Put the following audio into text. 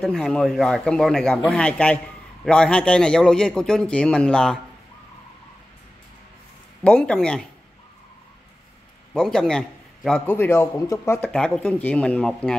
Đến 20. Rồi combo này gồm có hai cây. Rồi hai cây này giao lưu với cô chú anh chị mình là 400 ngàn. 400 ngàn. Rồi cuối video cũng chúc hết tất cả cô chú anh chị mình một ngày.